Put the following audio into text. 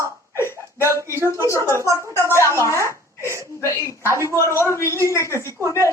দেখো কি সুন্দর কি সুন্দর ফটফটা বাড়ি, হ্যাঁ? এই খালি বড় বড় বিল্ডিং দেখতেছি, কোনে।